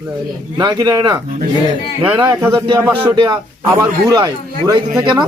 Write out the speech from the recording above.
না কি নেয় না? নেয় না? 1000 টাকা, 500 টাকা, আবার ঘুরায়, ঘুরাইতে থাকে না।